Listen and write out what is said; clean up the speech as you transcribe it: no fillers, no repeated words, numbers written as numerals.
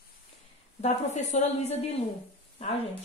Da professora Luísa Delu, tá, gente?